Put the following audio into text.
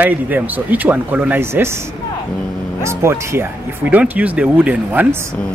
Them so each one colonizes a spot here. If we don't use the wooden ones,